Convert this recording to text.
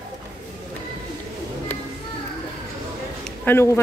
1,29 €.